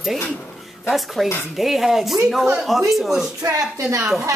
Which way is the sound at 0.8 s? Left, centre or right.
Centre.